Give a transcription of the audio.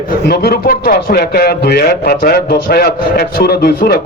নবীর উপর তো আসলে এক আয়াত, দুই আয়াত, পাঁচ আয়াত, 10 আয়াত, এক সূরা, দুই সূরা।